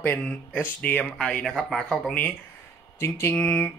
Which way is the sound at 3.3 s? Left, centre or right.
Left.